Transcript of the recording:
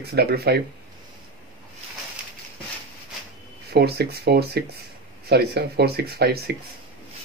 655 4646, sorry sir, 4656.